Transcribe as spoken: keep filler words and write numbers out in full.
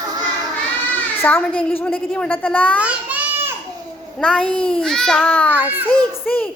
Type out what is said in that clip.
सहा म्हणजे इंग्लिशमध्ये किती म्हणतात त्याला? नाही, सहा, सिक्स, सिक्स.